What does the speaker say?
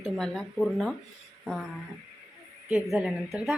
तुम्हाला पूर्ण केक झाल्यानंतर.